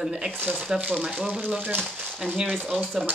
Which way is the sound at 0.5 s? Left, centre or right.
Right.